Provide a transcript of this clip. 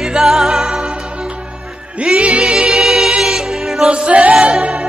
Y no sé.